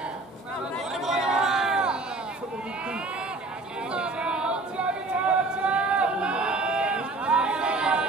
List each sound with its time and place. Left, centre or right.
1.0 s chatter: centre
3.9 s singing: right